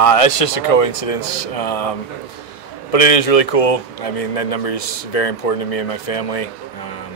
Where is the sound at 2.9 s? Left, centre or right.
Left.